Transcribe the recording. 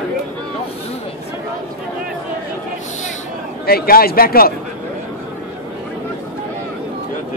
Hey, guys, back up.